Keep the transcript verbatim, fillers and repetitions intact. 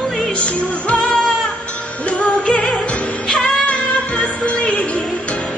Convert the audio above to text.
She was looking half asleep.